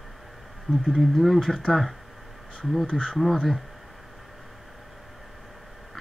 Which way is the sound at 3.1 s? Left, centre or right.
Centre.